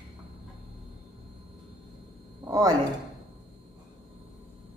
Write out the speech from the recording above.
Olha.